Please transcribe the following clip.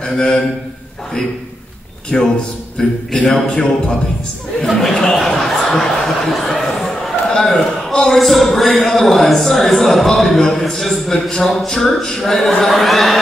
And then they now kill puppies. Oh my God. I don't know. Oh, it's so great otherwise. Sorry, it's not a puppy mill. It's just the Trump church, right? Is that what it's